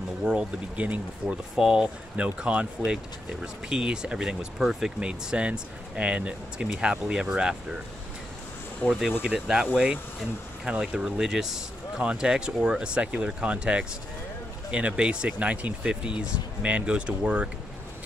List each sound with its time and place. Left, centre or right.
0.2 s speech: centre
1.6 s speech: centre
8.8 s speech: left
9.2 s speech: centre